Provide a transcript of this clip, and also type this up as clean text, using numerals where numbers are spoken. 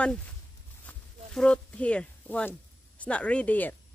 One fruit here. One. It's not ready yet.